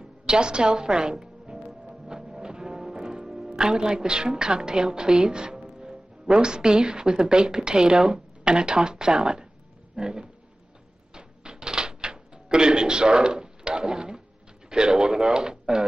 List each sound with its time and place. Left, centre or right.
0.3 s speech: right
2.3 s music: right
3.4 s speech: right
9.9 s a sound: right
11.1 s typewriter: right
14.7 s speech: right